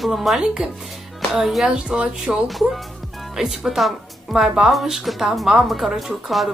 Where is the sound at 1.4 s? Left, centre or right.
Centre.